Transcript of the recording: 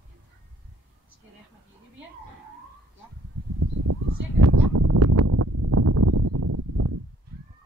Is jy reg met hierdie been? Ja. Seker? Ja.